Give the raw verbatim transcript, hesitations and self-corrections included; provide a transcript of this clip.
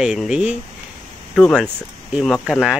అయింది. Two months ఈ మొక్క నాటి.